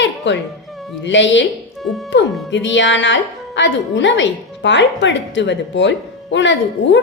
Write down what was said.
மேற்கொள். இல்லையேல் உப்பு மிகுதியானால் அது உணவை பாழ்படுத்துவது போல் உனது.